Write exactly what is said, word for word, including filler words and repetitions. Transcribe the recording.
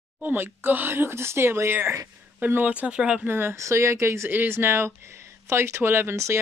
Oh my god, look at the state of my hair. I don't know what's after happening now. So yeah guys, it is now five to eleven, so yeah.